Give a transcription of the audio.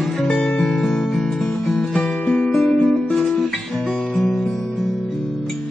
(no speech)